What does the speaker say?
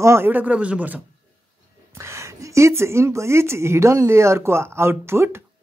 एउटा कुरा बुझ्नुपर्छ, इच हिडन लेयरको आउटपुट।